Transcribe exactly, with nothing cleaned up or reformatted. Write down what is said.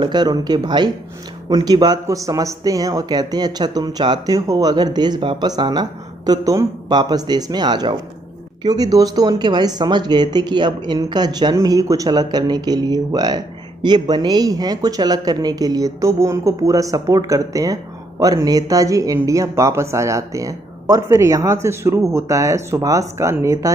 पढ़कर उनके भाई उनकी बात को समझते हैं और कहते हैं, अच्छा तुम चाहते हो अगर देश वापस आना तो तुम वापस देश में आ जाओ। क्योंकि दोस्तों उनके भाई समझ गए थे कि अब इनका जन्म ही कुछ अलग करने के लिए हुआ है, ये बने ही हैं कुछ अलग करने के लिए, तो वो उनको पूरा सपोर्ट करते हैं और नेताजी इंडिया वापस आ जाते हैं। और फिर यहाँ से शुरू होता है सुभाष का नेता।